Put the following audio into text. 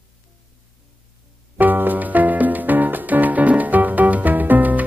(no speech)